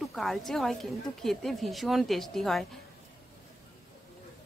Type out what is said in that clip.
কালচে হয়, কিন্তু খেতে ভীষণ টেস্টি হয়।